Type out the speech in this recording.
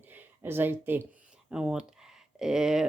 Зайти. От.